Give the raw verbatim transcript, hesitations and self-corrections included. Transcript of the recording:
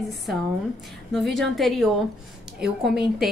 Aquisição. No vídeo anterior eu comentei.